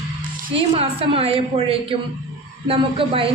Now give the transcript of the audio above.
ഈ മാസമായപ്പോഴേക്കും നമുക്ക്.